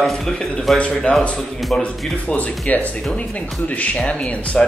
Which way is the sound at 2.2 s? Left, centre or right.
Left.